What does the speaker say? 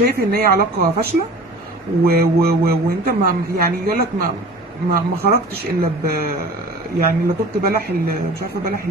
شايف ان هي علاقة فاشلة، وانت ما يعني يقول لك ما خرجتش الا يعني لا طبت بلح، مش عارفه بلح.